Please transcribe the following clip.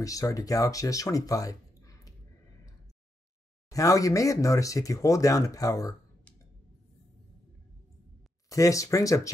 Restart the Galaxy S25. Now you may have noticed if you hold down the power, this brings up